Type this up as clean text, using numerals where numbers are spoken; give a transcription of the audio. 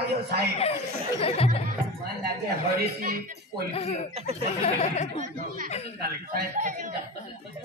साहेब, मला लागे हरीशी पोलकी. साहेब.